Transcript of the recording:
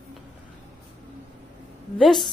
This